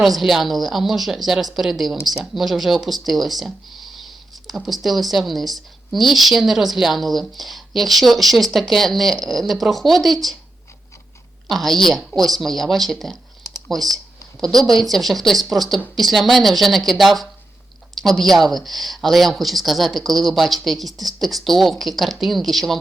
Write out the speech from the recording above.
Розглянули. А може, зараз передивимося, може, вже опустилося. Опустилося вниз. Ні, ще не розглянули. Якщо щось таке не проходить. Ага, є, ось моя, бачите? Ось. Подобається, вже хтось просто після мене вже накидав обяви. Але я вам хочу сказати, коли ви бачите якісь текстовки, картинки, що вам